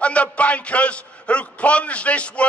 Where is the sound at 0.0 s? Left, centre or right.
Left.